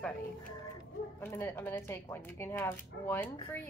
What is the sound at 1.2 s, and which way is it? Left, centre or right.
A woman's voice, centre.